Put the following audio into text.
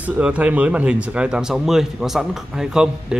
Sự thay mới màn hình Sky 860 thì có sẵn hay không?